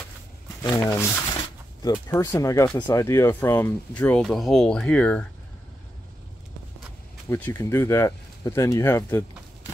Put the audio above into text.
And the person I got this idea from drilled a hole here, which you can do that, but then you have the